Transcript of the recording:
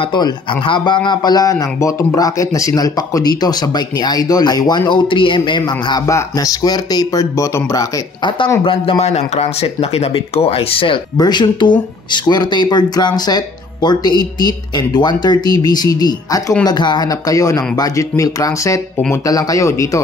Tol. Ang haba nga pala ng bottom bracket na sinalpak ko dito sa bike ni Idol ay 103 mm ang haba na square tapered bottom bracket. At ang brand naman ng crankset na kinabit ko ay Celt version 2 square tapered crankset, 48 teeth and 130 BCD. At kung naghahanap kayo ng budget meal crankset, pumunta lang kayo dito.